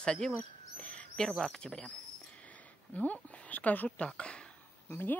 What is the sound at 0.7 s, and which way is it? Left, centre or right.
Bird, left.